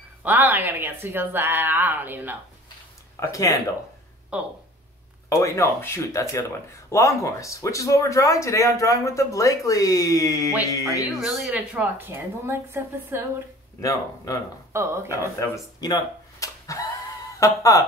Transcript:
Well, I'm not gonna guess because I don't even know. A candle. Oh. Oh wait, no, shoot, that's the other one. Long horse, which is what we're drawing today on Drawing with the Blakeleys. Wait, are you really gonna draw a candle next episode? No, no, no. Oh, okay. No, that was, you know what?